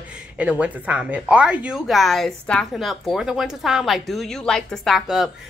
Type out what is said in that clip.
in the wintertime. And are you guys stocking up for the wintertime? Like, do you like to stock up?